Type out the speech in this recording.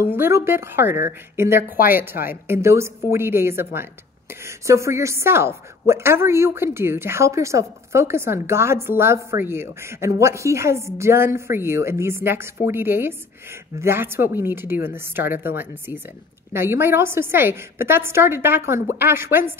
Little bit harder in their quiet time in those 40 days of Lent. So for yourself, whatever you can do to help yourself focus on God's love for you and what he has done for you in these next 40 days, that's what we need to do in the start of the Lenten season. Now, you might also say, but that started back on Ash Wednesday.